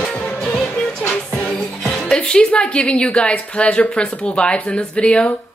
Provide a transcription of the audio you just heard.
If she's not giving you guys Pleasure Principle vibes in this video,